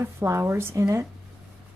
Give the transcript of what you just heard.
Of flowers in it.